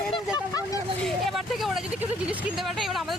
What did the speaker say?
এবার থেকে ওরা যদি কোনো জিনিস কিনতে পারে, এবার আমাদের।